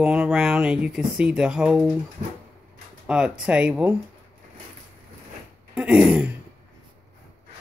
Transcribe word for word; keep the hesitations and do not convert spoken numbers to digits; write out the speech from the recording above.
Going around and you can see the whole uh, table.